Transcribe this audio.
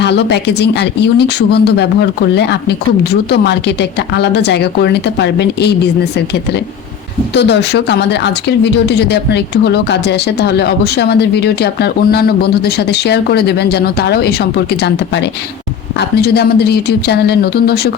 ভালো প্যাকেজিং আর ইউনিক সুগন্ধ ব্যবহার করলে আপনি খুব দ্রুত মার্কেটে একটা আলাদা জায়গা করে নিতে পারবেন এই বিজনেসের ক্ষেত্রে। তো দর্শক, আমাদের আজকের ভিডিওটি যদি আপনার একটু হলেও কাজে আসে, তাহলে অবশ্যই আমাদের ভিডিওটি আপনার অন্যান্য বন্ধুদের সাথে শেয়ার করে দেবেন, যেন তারাও এ সম্পর্কে জানতে পারে। আপনি যদি আমাদের ইউটিউব চ্যানেলের নতুন দর্শক